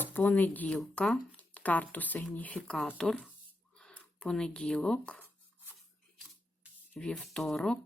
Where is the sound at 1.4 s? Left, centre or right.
Left.